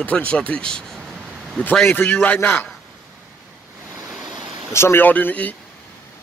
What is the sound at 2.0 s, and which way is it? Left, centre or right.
Speech, left.